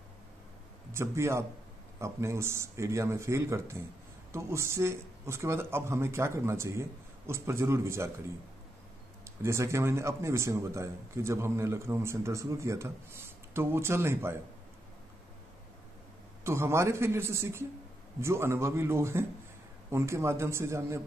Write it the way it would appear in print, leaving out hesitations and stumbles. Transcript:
जब भी आप अपने उस एरिया में फेल करते हैं तो उसके बाद अब हमें क्या करना चाहिए उस पर जरूर विचार करिए। जैसा कि मैंने अपने विषय में बताया कि जब हमने लखनऊ में सेंटर शुरू किया था तो वो चल नहीं पाया, तो हमारे फेलियर से सीखिए, जो अनुभवी लोग हैं उनके माध्यम से जानने।